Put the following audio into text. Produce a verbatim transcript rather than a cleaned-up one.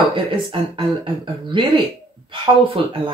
It is an, a, a really powerful alignment.